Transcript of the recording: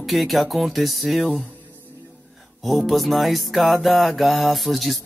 O que que aconteceu? Roupas na escada, garrafas de.